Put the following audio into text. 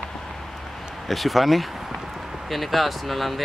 Εσύ, Φάνη; Γενικά στην Ολλανδία.